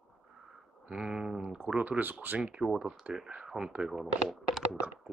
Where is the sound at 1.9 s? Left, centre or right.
Right.